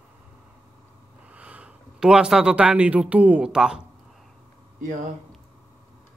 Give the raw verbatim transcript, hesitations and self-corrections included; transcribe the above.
Tuosta tota niitu tuuta. Joo.